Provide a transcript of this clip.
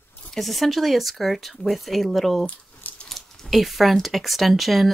It's essentially a skirt with a front extension.